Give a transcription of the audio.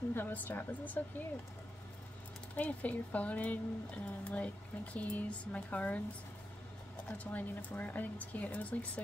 Didn't have a strap. This is so cute. I can fit your phone in and like my keys, my cards. That's all I need it for. I think it's cute. It was like so